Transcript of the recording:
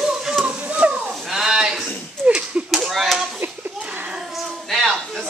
Nice. All right. Now, this